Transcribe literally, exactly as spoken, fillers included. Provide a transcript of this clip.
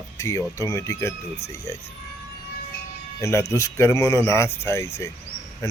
થી ઓટોમેટિક જ દૂર થઈ જાય છે. એના દુષ્કર્મોનો નાશ થાય છે.